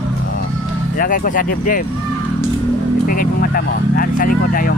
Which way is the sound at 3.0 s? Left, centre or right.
Left.